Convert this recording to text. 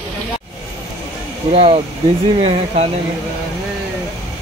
पूरा बिजी में है खाने में।